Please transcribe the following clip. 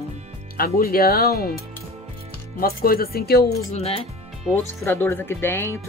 Agulhão, umas coisas assim que eu uso, né? Outros furadores aqui dentro.